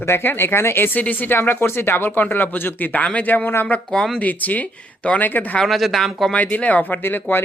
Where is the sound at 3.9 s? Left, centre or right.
Centre.